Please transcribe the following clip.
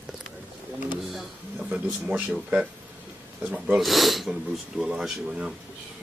I'm finna do some more shit with Pat. That's my brother. I'm finna do a lot of shit with him.